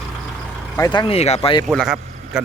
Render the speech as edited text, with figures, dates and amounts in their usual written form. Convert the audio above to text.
ไปทางนี้ก็ไปพุ่นละครับ